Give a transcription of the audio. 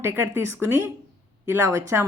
Ticket తీసుకుని ఇలా వచ్చాము.